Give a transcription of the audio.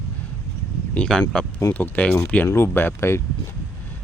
มีการปรับปรุงตกแต่งเปลี่ยนรูปแบบไป